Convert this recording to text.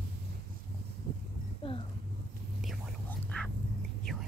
Oh. They will walk up. You will.